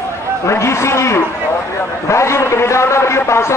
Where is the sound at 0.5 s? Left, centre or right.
Left.